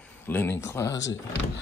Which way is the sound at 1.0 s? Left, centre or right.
Left.